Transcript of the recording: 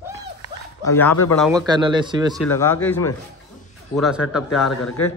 अब यहाँ पे बनाऊंगा कैनल AC वैसी लगा के, इसमें पूरा सेटअप तैयार करके।